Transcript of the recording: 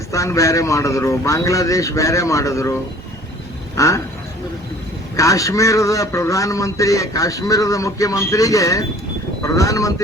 ಪಾಕಿಸ್ತಾನ ಬೇರೆ ಮಾಡಿದ್ರು, ಬಾಂಗ್ಲಾದೇಶ್ ಬೇರೆ ಮಾಡಿದ್ರು. ಕಾಶ್ಮೀರದ ಪ್ರಧಾನಮಂತ್ರಿ, ಕಾಶ್ಮೀರದ ಮುಖ್ಯಮಂತ್ರಿಗೆ ಪ್ರಧಾನಮಂತ್ರಿ.